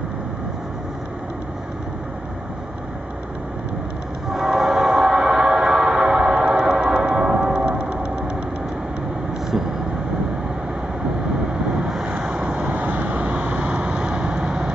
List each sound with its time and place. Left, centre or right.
4.3 s train: centre; by 8.3 s right
11.9 s vehicle: centre
12.7 s vehicle: right; by 14.7 s centre